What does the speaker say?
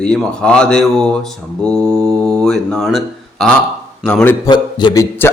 ശ്രീ മഹാദേവോ ശംഭോ എന്നാണ് ആ നമ്മളിപ്പോൾ ജപിച്ച.